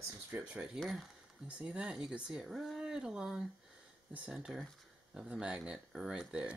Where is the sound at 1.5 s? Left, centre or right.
Centre.